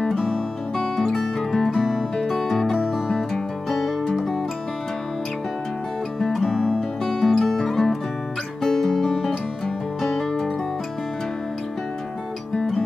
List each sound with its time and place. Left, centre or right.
0.1 s music: centre
6.3 s music: centre
6.6 s music: centre